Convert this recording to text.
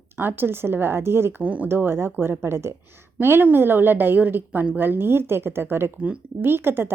ஆற்றல் செலவை அதிகரிக்கவும் உதவுவதாக கூறப்படுது. மேலும் இதில் உள்ள டயூரிட்டிக் பண்புகள் நீர் தேக்கத்தை குறைக்கும், வீக்கத்தை.